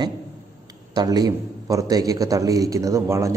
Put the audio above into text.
തള്ളിയും പുറത്തേക്കൊക്കെ തള്ളിയിരിക്കുന്നതും വളഞ്ഞ.